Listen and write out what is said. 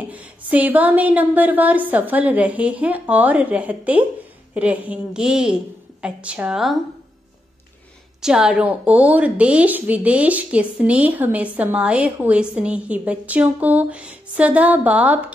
सेवा में नंबरवार सफल रहे हैं और रहते रहेंगे। अच्छा, चारों ओर देश विदेश के स्नेह में समाये हुए स्नेही बच्चों को सदा बाप।